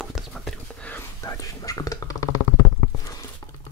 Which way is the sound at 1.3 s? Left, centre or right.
Left.